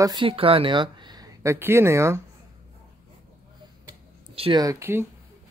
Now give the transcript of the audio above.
Ficar, né, ó. Aqui, né, ó. Tirar aqui.